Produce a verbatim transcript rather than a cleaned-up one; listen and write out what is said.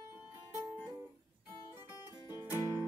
(no speech)